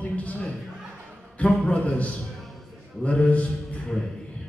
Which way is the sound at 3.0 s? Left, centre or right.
Left.